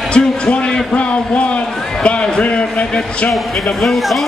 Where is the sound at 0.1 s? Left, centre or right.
Left.